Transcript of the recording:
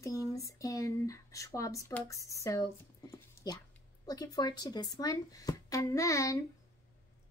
Themes in Schwab's books. So yeah, looking forward to this one. And then